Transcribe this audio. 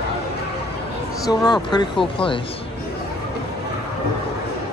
It's overall a pretty cool place.